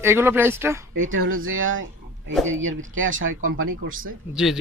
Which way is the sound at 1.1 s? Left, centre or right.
Right.